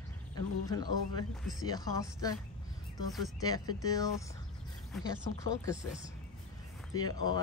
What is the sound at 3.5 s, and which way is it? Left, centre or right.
Speech, centre.